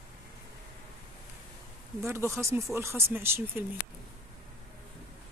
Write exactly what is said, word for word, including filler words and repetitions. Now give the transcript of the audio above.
برضو خصم فوق الخصم عشرين في المية.